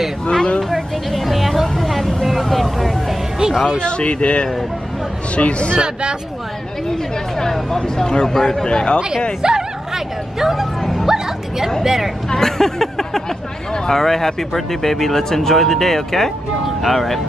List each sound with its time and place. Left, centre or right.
0.6 s a sound: centre
1.7 s vehicle: centre
3.3 s a sound: centre
3.7 s speech: left
7.3 s speech: centre
7.8 s speech: left
8.6 s speech: left
9.4 s music: centre
11.1 s a woman's voice: centre
12.3 s a sound: centre
13.8 s speech: centre